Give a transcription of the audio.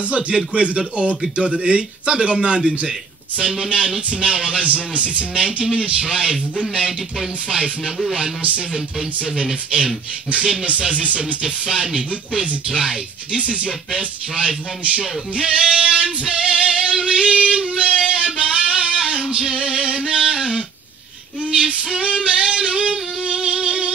Saziso@khwezi.org.za. Sambe kamnandi nje. Sanibonani, uthi nawo akaZungu sithi 90 minute drive ku 90.5 naku 107.7 FM. Ngihleli noSaziso Mr Funny kwiKhwezi Drive. This is your best drive home show. Ngenzelwe inceba njena ngifumene.